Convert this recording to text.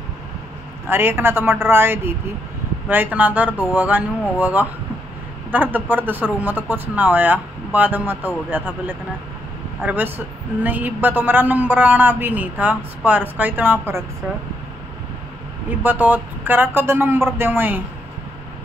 अरे एक ने तो मैं डराए दी थी, भाई इतना दर्द होवेगा, न्यू होवेगा। दर्द पर्द शुरू में तो कुछ ना होया, बाद में तो हो गया था। लेकिन अरे बस नहीं, इब्बा तो मेरा नंबर आना भी नहीं था, सिफारिश का इतना फर्क सै। इब्बा तो करा कद नंबर देवें।